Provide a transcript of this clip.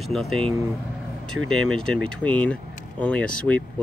There's nothing too damaged in between. Only a sweep.